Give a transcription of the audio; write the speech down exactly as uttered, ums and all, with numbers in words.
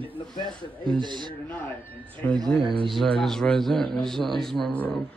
It's right there. It's like it's right there. It's, it's my robe.